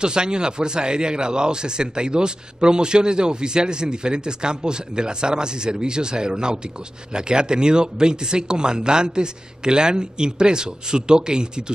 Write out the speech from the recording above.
Estos años la Fuerza Aérea ha graduado 62 promociones de oficiales en diferentes campos de las armas y servicios aeronáuticos, la que ha tenido 26 comandantes que le han impreso su toque institucional.